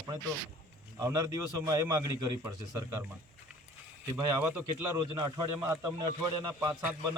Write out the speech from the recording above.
આપણે તો આવનાર દિવસોમાં એ માગણી કરવી પડશે સરકારમાં કે ભાઈ, આવા તો કેટલા રોજના અઠવાડિયામાં, આ તમને અઠવાડિયાના 5-7 બનાવ.